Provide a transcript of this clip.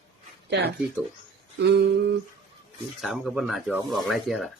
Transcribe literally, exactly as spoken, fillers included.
จ้ะ สามสี่ตัว อืม ศูนย์สามก็บ่น่าจะออกมันออกหลายเที่ยล่ะ